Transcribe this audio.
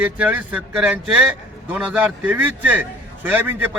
43 शेतकऱ्यांचे 2023चे सोयाबीनचे.